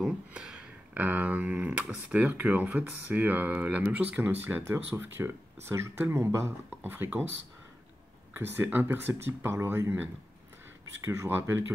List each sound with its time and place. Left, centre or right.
0.0 s a sound: centre
0.9 s speech: right
8.6 s speech: right